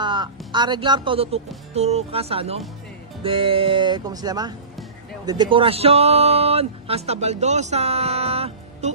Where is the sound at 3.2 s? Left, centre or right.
Centre.